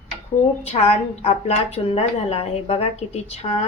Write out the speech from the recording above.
खूप छान आपला चुंदा झाला आहे. बघा किती छान.